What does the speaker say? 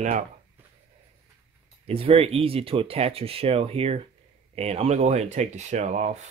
Now, it's very easy to attach your shell here, and I'm going to go ahead and take the shell off.